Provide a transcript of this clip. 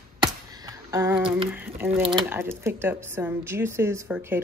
And then I just picked up some juices for Kato.